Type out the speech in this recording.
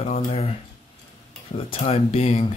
On there for the time being.